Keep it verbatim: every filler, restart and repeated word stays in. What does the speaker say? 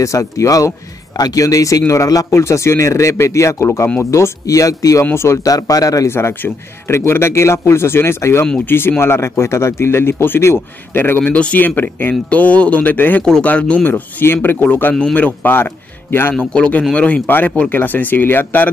Desactivado. Aquí donde dice ignorar las pulsaciones repetidas, colocamos dos y activamos soltar para realizar acción. Recuerda que las pulsaciones ayudan muchísimo a la respuesta táctil del dispositivo. Te recomiendo siempre, en todo donde te deje colocar números, siempre coloca números par. Ya no coloques números impares porque la sensibilidad tarda.